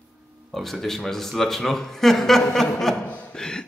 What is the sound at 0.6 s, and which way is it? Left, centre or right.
A man's voice, centre.